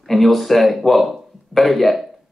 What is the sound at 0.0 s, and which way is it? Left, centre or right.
A man's voice, centre.